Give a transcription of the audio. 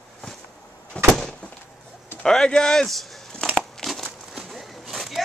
All right, guys.